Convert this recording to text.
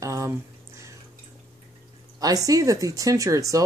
I see that the tincture itself